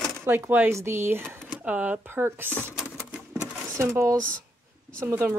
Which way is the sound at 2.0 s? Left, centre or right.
Right.